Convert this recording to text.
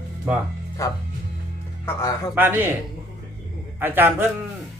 บ่ ครับ เฮา มานี่ อาจารย์เพิ่น